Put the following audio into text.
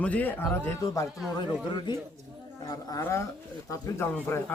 আঁরা যেহেতু বাড়িত ন রই রোদ দি, আর আঁরা তাৎক্ষণিক জানানোর পরে।